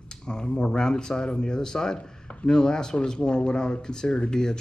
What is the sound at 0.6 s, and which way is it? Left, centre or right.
Speech, centre.